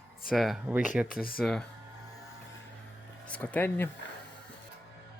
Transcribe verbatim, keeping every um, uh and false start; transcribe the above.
Це вихід з, з котельні.